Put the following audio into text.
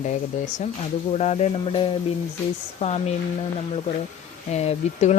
ഏകദേശം. അതുകൂടാതെ നമ്മുടെ ബിൻസീസ് ഫാമിൽ നിന്ന് നമ്മൾ കുറേ വിത്തുകൾ.